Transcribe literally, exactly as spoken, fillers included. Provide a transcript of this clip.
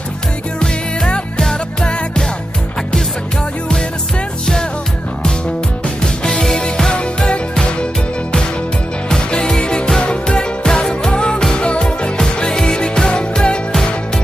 To figure it out, gotta back out. I guess I call you an essential. Baby, come back. Baby, come back, 'cause I'm all alone. Baby, come back.